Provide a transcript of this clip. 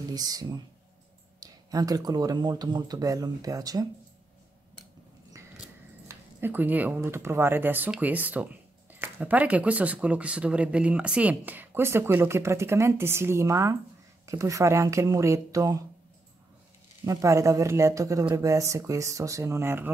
Bellissimo. E anche il colore è molto molto bello, mi piace. E quindi ho voluto provare adesso questo. Mi pare che questo sia quello che si dovrebbe limare. Sì, questo è quello che praticamente si lima, che puoi fare anche il muretto. Mi pare di aver letto che dovrebbe essere questo, se non erro.